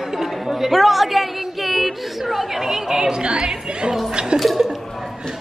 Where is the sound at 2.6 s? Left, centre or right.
Centre.